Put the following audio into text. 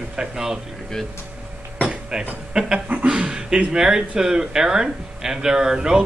Technology. Very good. Thanks. He's married to Erin, and there are no